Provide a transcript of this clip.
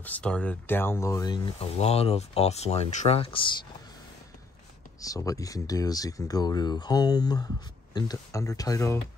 I've started downloading a lot of offline tracks. So what you can do is you can go to home, into under Taito.